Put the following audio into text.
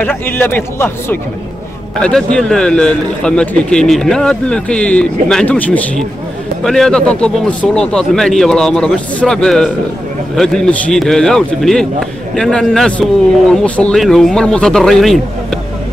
الا بيت الله خصو يكمل. عدد ديال الاقامات اللي كاينين هنا ما عندهمش مسجد، فلهذا تنطلبوا من السلطات المعنية بالأمر باش تسرع بهذا المسجد هذا وتبنيه، لأن الناس والمصلين هما المتضررين.